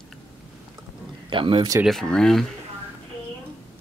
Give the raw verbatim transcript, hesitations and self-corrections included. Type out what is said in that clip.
Got moved to a different room.